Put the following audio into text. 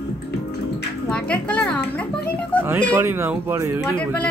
Water colour আমরা পারি না করতে। আমি পারি না, ও পারে। Water colour.